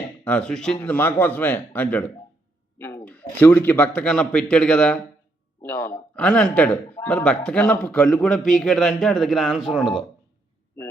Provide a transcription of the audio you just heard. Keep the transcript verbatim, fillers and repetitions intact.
ఆ, సృష్టించింది మా కోసమే అంటాడు. ఉమ్. శివుడికి భక్త కన్నప్ప పెట్టాడు కదా అవును. అని అంటాడు. మరి భక్త కన్నప్ప కళ్ళు కూడా పీకాడు అంటే ఆడి దగ్గర ఆన్సర్ ఉండదు.